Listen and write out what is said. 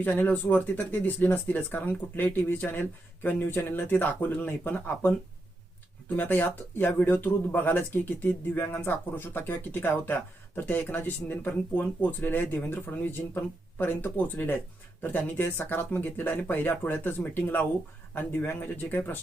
चॅनल्सवरती तर ते दिसले नसतीलच, कारण कुठल्याही TV channel किंवा न्यूज चॅनलनं ते दाखवलेलं नाही. पण तुम्ही आता या व्हिडिओ थ्रू बघालच की किती दिव्यांगांचा आक्रोश होता किंवा किती काय होत्या. तर त्या एकनाथजी शिंदेपर्यंत पोहोचलेले आहेत, देवेंद्र फडणवीसजींपर्यंत पोहोचलेले आहेत. तर त्यांनी ते सकारात्मक घेतलेलं आहे आणि पहिल्या आठवड्यातच मिटिंग लावू आणि दिव्यांगाचे जे काही प्रश्न.